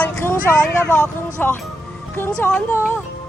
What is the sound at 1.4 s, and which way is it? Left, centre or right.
Music, centre.